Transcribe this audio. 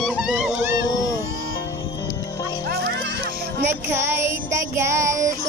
Buo na kay tagal.